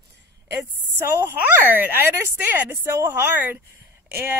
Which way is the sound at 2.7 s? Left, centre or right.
Right.